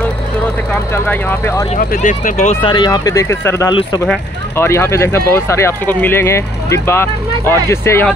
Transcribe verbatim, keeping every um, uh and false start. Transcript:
जोरों से काम चल रहा है यहाँ पे। और यहाँ पे देखते हैं बहुत सारे यहाँ पे देखे श्रद्धालु सब हैं और यहाँ पे देखते हैं बहुत सारे आप सबको मिलेंगे डिब्बा, और जिससे यहाँ।